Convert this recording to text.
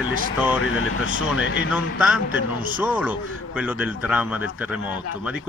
Le storie delle persone e non tanto e non solo quello del dramma del terremoto, ma di